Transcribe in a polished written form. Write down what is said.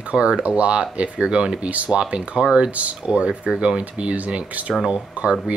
Card a lot if you're going to be swapping cards or if you're going to be using an external card reader.